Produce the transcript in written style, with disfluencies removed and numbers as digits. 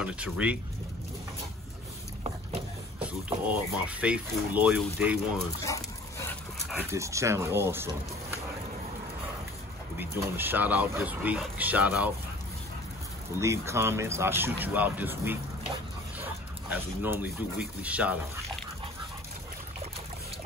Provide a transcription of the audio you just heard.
To Tariq. Salute to all my faithful, loyal day ones with this channel also. We'll be doing a shout out this week. Shout out. Leave comments. I'll shoot you out this week as we normally do weekly shout out.